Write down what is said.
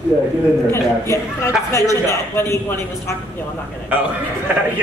Yeah, get in there, Kathy. Can I just mention that when he was talking, no, I'm not gonna. Oh.